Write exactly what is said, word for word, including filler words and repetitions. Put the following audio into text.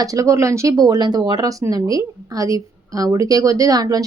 బచ్చల కూరలోంచి బోల్డంత water వస్తుందండి. అది ఉడికే కొద్దీ దాంట్లోంచి.